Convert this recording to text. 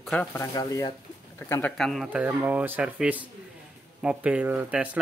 Juga barangkali ya rekan-rekan ada yang mau servis mobil Tesla.